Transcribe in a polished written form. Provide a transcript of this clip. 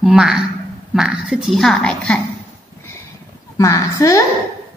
马，马是几号？来看，马是。